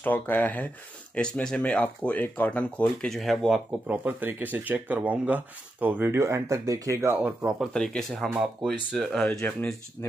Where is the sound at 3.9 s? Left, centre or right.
Right.